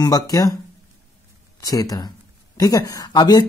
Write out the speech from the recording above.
चुंबकीय क्षेत्र, ठीक है। अब ये